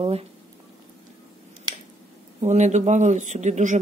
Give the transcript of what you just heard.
Вони додали сюди дуже.